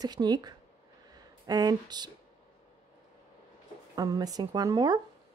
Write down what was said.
Technique, and I'm missing one more.